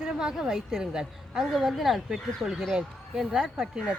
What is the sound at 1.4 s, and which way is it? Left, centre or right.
Speech, centre.